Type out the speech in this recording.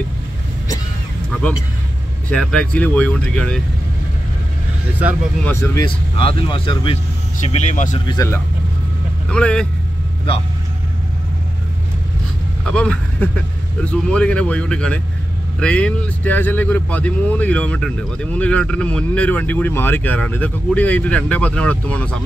അപ്പം ഷെയർ ടാക്സിയിൽ പോയിക്കൊണ്ടിരിക്കുകയാണ്. Nisar Babu masterpiece, Adil masterpiece, Shibili masterpiece എല്ലാം നമ്മൾ ഇതാ. അപ്പം ഒരു സുമോയിൽ ഇങ്ങനെ പോയിക്കൊണ്ടിരിക്കുകയാണ്. ട്രെയിൻ സ്റ്റേഷനിലേക്ക് ഒരു 13 കിലോമീറ്റർ ഉണ്ട്. 13 കിലോമീറ്ററിന് മുന്നേ ഒരു വണ്ടി കൂടി മാറി കയറാണ്ട്. ഇതൊക്കെ കൂടി കഴിഞ്ഞിട്ട് 2:10 അവിടെ എത്തുമ്പോൾ. സമയം.